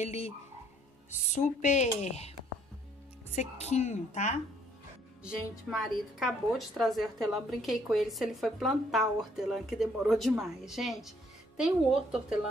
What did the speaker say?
Ele super sequinho, tá? Gente, marido acabou de trazer hortelã, brinquei com ele se ele foi plantar o hortelã, que demorou demais. Gente, tem um outro hortelã.